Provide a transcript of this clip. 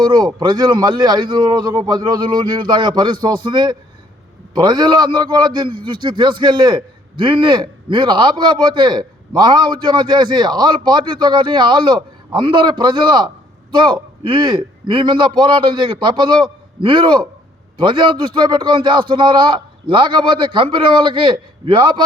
ప్రజలు మళ్ళీ 5 రోజులు 10 రోజులు నీళ్లు తాగే పరిస్థితి వస్తుంది. ప్రజలు అందరూ కూడా దీన్ని దృష్టికి తీసుకెళ్ళి దీన్ని మీరు ఆపకపోతే మహా ఉద్యమం చేసి ఆల్ పార్టీతో కానీ వాళ్ళు అందరి ప్రజలతో ఈ మీ మీద పోరాటం చేయక తప్పదు. మీరు ప్రజల దృష్టిలో పెట్టుకొని చేస్తున్నారా, లేకపోతే కంపెనీ వాళ్ళకి వ్యాపార